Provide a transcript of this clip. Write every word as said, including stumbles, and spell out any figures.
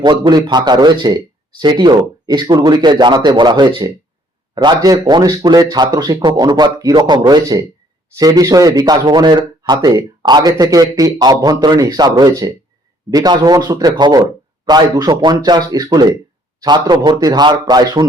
পদগুলি ফাঁকা রয়েছে, সেটিও স্কুলগুলিকে জানাতে বলা হয়েছে। রাজ্যের কোন স্কুলে ছাত্র শিক্ষক অনুপাত কী রকম রয়েছে, সে বিষয়ে বিকাশ ভবনের হাতে আগে থেকে একটি অভ্যন্তরীণ হিসাব রয়েছে। বিকাশ ভবন সূত্রে খবর, প্রায় দুশো পঞ্চাশ স্কুলে ছাত্র ভর্তির হার প্রায় শূন্য।